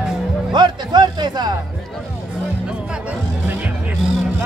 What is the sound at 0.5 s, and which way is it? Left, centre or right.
Music, right.